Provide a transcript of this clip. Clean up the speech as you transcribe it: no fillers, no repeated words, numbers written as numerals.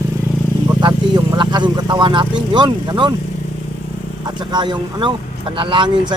Importante yung malakas yung katawan natin. Yun, ganun. At saka yung ano, panalangin sa